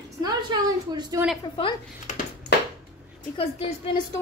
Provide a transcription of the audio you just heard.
It's not a challenge, we're just doing it for fun. Because there's been a storm.